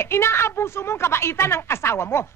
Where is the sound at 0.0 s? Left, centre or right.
Left.